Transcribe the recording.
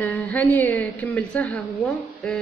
هاني كملتها هو.